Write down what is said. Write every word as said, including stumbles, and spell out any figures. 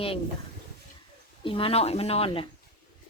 งงจ้ะ อีมาหน่อยมานอนแหละ